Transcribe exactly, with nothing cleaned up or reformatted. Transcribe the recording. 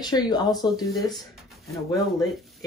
Make sure you also do this in a well-lit